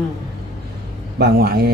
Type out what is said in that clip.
Bà ngoại.